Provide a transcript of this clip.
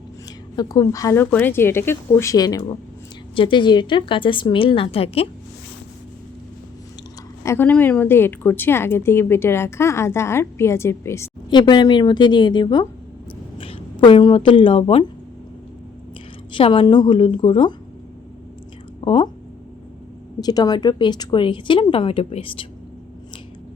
খুব ভালো করে জিরেটাকে কষিয়ে নেব, যাতে জিরেটার কাঁচা স্মেল না থাকে। এখন আমি এর মধ্যে এড করছি আগে থেকে বেটে রাখা আদা আর পেঁয়াজের পেস্ট। এবার আমি এর মধ্যে দিয়ে দেব পরিমাণ মতো লবণ, সামান্য হলুদ গুঁড়ো ও যে টমেটো পেস্ট করে রেখেছিলাম টমেটো পেস্ট।